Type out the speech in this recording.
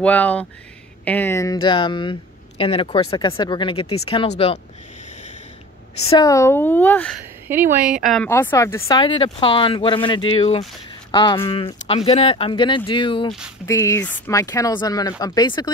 Well. And then of course, like I said, we're going to get these kennels built. So anyway, also I've decided upon what I'm going to do. I'm gonna do these, my kennels. I'm basically